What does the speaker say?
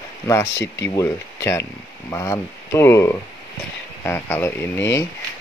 Nasi tiwul dan mantul. Nah, kalau ini.